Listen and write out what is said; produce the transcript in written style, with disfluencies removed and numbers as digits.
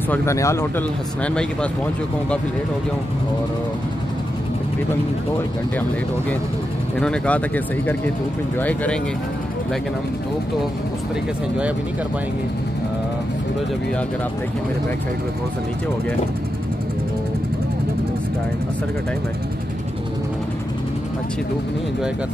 इस वक्त दनियाल होटल हसनैन भाई के पास पहुंच चुका हूँ। काफ़ी लेट हो गया हूँ और तकरीबन 2-1 घंटे हम लेट हो गए। इन्होंने कहा था कि सही करके धूप इंजॉय करेंगे, लेकिन हम धूप तो उस तरीके से इंजॉय अभी नहीं कर पाएंगे। सूरज अभी अगर आप देखें मेरे बैक साइड में थोड़ा सा नीचे हो गया है, तो इस टाइम असर का टाइम है, तो अच्छी धूप नहीं इंजॉय कर।